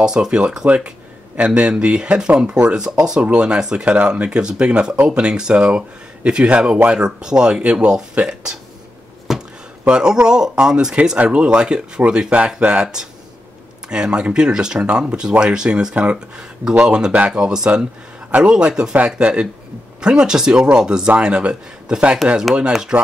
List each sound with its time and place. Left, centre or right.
0.0 s speech: centre
9.3 s chop: centre
9.8 s speech: centre